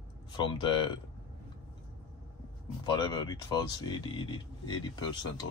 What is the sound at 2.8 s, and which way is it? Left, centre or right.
Speech, centre.